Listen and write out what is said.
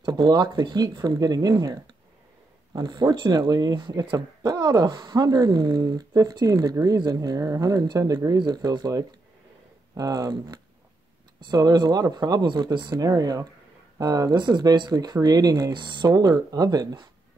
to block the heat from getting in here. Unfortunately, it's about 115 degrees in here, 110 degrees it feels like. So there's a lot of problems with this scenario. This is basically creating a solar oven.